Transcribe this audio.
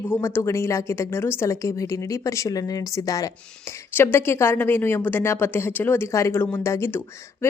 ಭೂ ಮತ್ತು ಗಣಿ ಇಲಾಖೆ ತಜ್ಞರು ಸ್ಥಳಕ್ಕೆ ಭೇಟಿ ನೀಡಿ ಪರಿಶೀಲನೆ ನಡೆಸಿದ್ದಾರೆ. ಶಬ್ದಕ್ಕೆ ಕಾರಣವೇನು ಎಂಬುದನ್ನು ಪತ್ತೆ ಹಚ್ಚಲು ಅಧಿಕಾರಿಗಳು ಮುಂದಾಗಿದ್ದು,